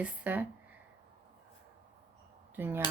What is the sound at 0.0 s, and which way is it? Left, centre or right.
Speech, centre.